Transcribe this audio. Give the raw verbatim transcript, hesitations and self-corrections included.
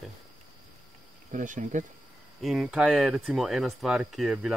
Torej še enkrat. In kaj je recimo ena stvar, ki je bila